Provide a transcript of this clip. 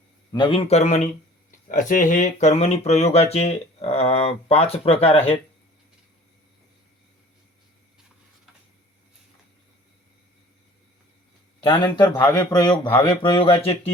नवीन कर्मणी. असे हे कर्मणी प्रयोगाचे पाच प्रकार आहेत. त्यानंतर भावे प्रयोग. भावे प्रयोगाचे